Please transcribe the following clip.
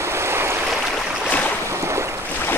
(no speech)